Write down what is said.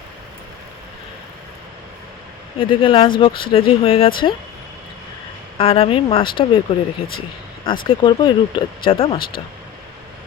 এদিকে lunch box ready হয়ে গেছে, আর আমি মাছটা বের করে রেখেছি। আজকে করবো এই রূপচাঁদা মাছটা।